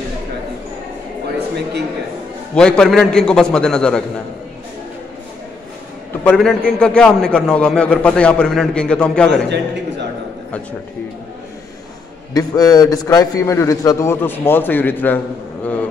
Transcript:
Urethra की और इसमें किंक है। वो एक परमानेंट किंक को बस मद्देनजर रखना है। तो परमानेंट किंक का क्या हमने करना होगा? हमें अगर पता है यहाँ परमानेंट किंक है तो हम क्या करेंगे? जेंटली गुजारना होता है। अच्छा ठीक है। Describe female urethra, तो वो तो स्मॉल से यूरेथ्रा है।